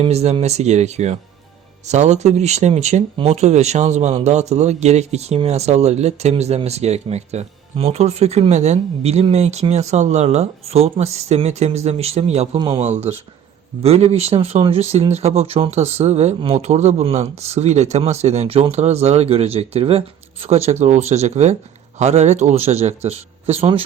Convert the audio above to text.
Temizlenmesi gerekiyor. Sağlıklı bir işlem için motor ve şanzımanın dağıtılarak gerekli kimyasallar ile temizlenmesi gerekmekte. Motor sökülmeden bilinmeyen kimyasallarla soğutma sistemi temizleme işlemi yapılmamalıdır. Böyle bir işlem sonucu silindir kapak contası ve motorda bulunan sıvı ile temas eden contalar zarar görecektir ve su kaçakları oluşacak ve hararet oluşacaktır. Ve sonuç